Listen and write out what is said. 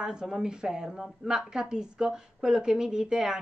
insomma mi fermo, ma capisco quello che mi dite.